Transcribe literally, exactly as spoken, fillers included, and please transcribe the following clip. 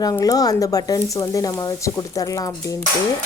அந்த பட்டன்ஸ் வந்து நம்ம வச்சு கொடுத்துர்லாம் அப்படின்ட்டு.